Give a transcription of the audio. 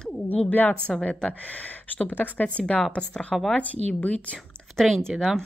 углубляться в это, чтобы, так сказать, себя подстраховать и быть в тренде, да.